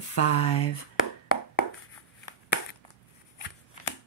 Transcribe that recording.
5.